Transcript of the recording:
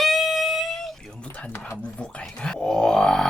면부터 한 입 한번 볼까 이거? 와.